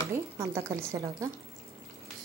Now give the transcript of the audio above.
అంతా కలిసేలాగా.